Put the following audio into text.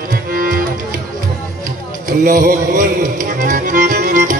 اللہ اکبر۔